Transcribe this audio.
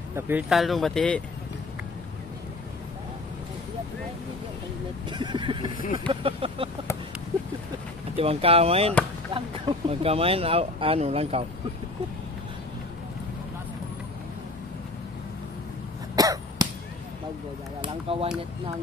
Tapiltal nung batihi. Ati bang ka'u main, bang ka'u main, anu, langkaw. Langkaw wanet nang.